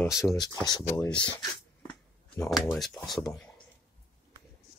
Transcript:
As soon as possible is not always possible.